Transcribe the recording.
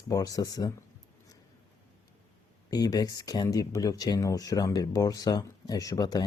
Borsası. IBEX kendi blockchain'ini oluşturan bir borsa. Şubat ayında.